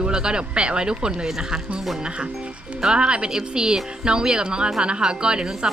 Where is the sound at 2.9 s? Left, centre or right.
Right.